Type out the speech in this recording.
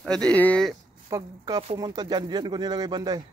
Eh di, pagka pumunta dyan, dyan ko nilagay banda eh.